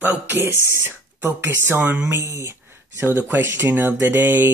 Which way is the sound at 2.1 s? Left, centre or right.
Right.